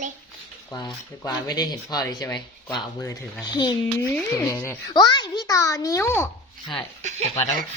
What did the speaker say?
กวางไม่ได้เห็นพ่อเลยใช่ไหมกวางเอามือถือมา เห็น เนี่ย โอ้ยพี่ต่อนิ้ว ใช่แต่กวางต้อง